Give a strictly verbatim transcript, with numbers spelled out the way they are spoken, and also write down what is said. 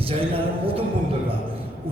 디자인하는 모든 부분들과.